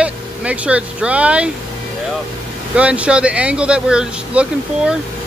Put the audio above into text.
Make sure it's dry. Yeah. Go ahead and show the angle that we're looking for.